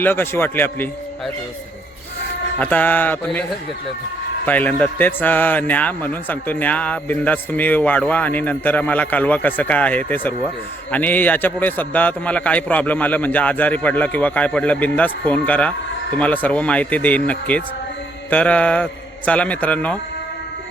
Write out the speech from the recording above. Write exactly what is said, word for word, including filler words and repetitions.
कशी वाटली आपली? आहेत व्यवस्थित आहे. आता तुम्ही पहिल्यांदाच घेतलं. पहिल्यांदा तेच अ, न्या म्हणून सांगतो, न्या बिंदास, तुम्ही वाढवा आणि नंतर मला कळवा कसं काय आहे ते सर्व. आणि याच्या पुढे सुद्धा तुम्हाला काही प्रॉब्लेम आला, म्हणजे आजारी पडला किंवा काय पडलं, बिंदास फोन करा, तुम्हाला सर्व माहिती देईन नक्कीच. तर अ, चला मित्रांनो.